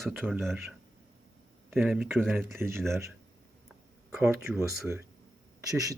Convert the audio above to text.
Kondansatörler, mikro denetleyiciler, kart yuvası, çeşitli.